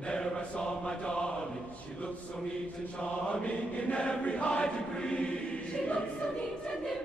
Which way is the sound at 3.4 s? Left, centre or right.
Left.